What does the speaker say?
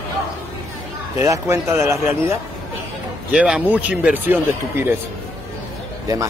¿Te das cuenta de la realidad? Lleva mucha inversión de estupir eso. Demasiado.